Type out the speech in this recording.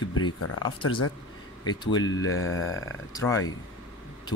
Breaker. After that, it will try to.